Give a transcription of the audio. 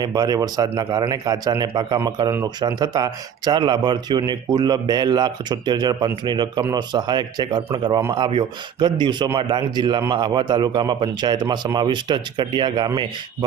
ભારે વરસાદના કારણે કાચા અને પાકા મકાનોનું નુકસાન થતાં ચાર લાભાર્થીઓને કુલ 2,76,500ની રકમનો સહાયક ચેક અર્પણ કરવામાં આવ્યો. ગત દિવસોમાં ડાંગ જિલ્લામાં આહવા તાલુકામાં પંચાયતમાં સમાવિષ્ટ ચીકટિયા ગામે.